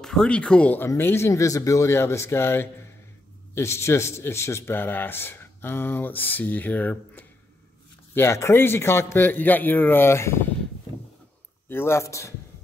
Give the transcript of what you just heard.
Pretty cool, amazing visibility out of this guy. It's just badass. Let's see here. Yeah, crazy cockpit. You got your left.